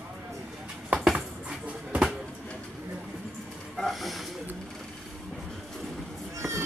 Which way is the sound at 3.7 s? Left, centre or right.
Centre.